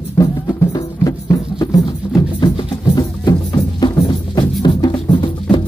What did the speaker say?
(no speech)